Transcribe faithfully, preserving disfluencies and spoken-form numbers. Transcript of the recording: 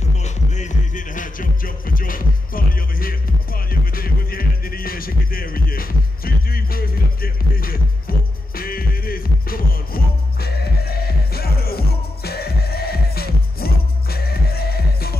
Ladies in the hat, jump, jump for joy. Party over here, a party over there. With your hand in the air, shake your dairy, yeah. Three, three words, and I'm getting bigger. Whoop, there it is. Come on, whoop. Louder, whoop. Whoop. Come